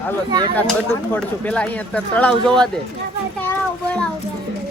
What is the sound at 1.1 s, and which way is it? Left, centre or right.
Speech, centre.